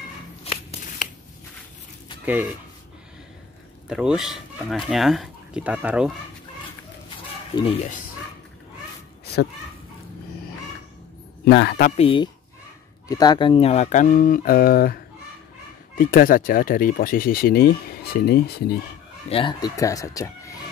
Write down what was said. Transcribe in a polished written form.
Oke, terus tengahnya kita taruh ini guys. Set. Nah, tapi kita akan nyalakan tiga saja dari posisi sini, sini, sini ya, tiga saja.